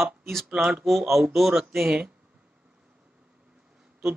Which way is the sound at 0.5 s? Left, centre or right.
Centre.